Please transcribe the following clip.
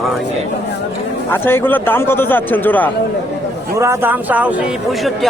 আচ্ছা, এগুলোর দাম কত চাচ্ছেন জোড়া? জোড়া দাম চাওছি 65।